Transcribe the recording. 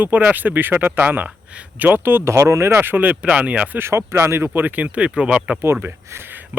উপরে আসছে বিষয়টা তা না, যত ধরনের আসলে প্রাণী আছে সব প্রাণীর উপরে কিন্তু এই প্রভাবটা পড়বে।